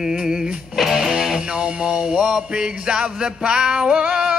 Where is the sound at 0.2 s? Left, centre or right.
Centre.